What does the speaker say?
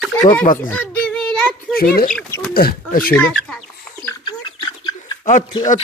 Korkma kızım. Şöyle. Şöyle. At at.